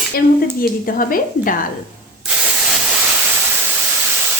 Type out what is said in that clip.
এর মধ্যে দিয়ে দিতে হবে ডাল।